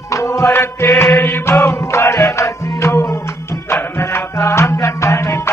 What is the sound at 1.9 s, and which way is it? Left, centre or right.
Music, left.